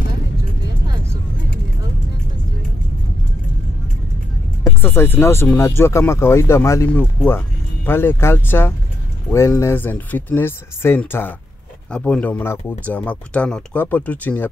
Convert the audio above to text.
Exercise nao si mnajua kama kawaida mahali mimi hukua pale Culture Wellness and Fitness Center. Hapo ndio mnakuja makutano, tuko hapo tu chini ya.